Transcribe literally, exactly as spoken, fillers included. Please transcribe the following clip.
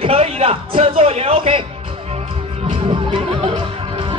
可以的，车座也 OK。